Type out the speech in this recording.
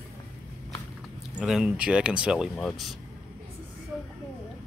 And then Jack and Sally mugs. This is so cool.